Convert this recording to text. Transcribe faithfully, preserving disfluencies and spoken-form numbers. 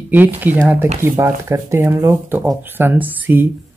Eight की जहाँ तक की बात करते हैं हम लोग तो ऑप्शन सी।